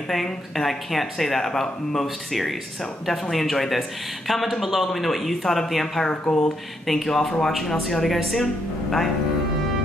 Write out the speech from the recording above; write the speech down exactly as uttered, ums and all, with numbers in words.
And I can't say that about most series, so definitely enjoyed this. Comment down below, let me know what you thought of The Empire of Gold. Thank you all for watching, and I'll see you all guys soon. Bye.